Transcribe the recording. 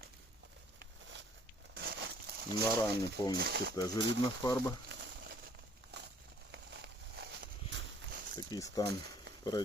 На рамі повністю теж рідна фарба. Такий стан.